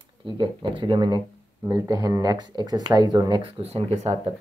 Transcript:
ठीक है, next video में मिलते हैं नेक्स्ट एक्सरसाइज और नेक्स्ट क्वेश्चन के साथ। तब।